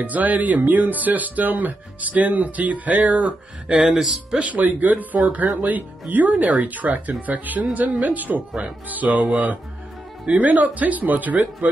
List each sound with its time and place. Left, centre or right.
0.0 s speech: right
3.3 s speech: right
3.8 s speech: centre
4.4 s speech: right